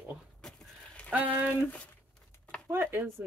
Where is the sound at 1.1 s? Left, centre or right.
Right.